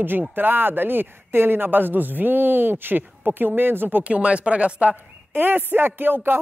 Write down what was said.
De entrada ali, tem ali na base dos 20, um pouquinho menos, um pouquinho mais para gastar. Esse aqui é um carro